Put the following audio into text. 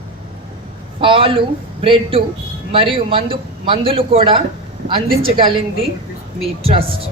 పాలు, బ్రెడ్ మరియు మందులు కూడా అందించగలిగింది మీ ట్రస్ట్.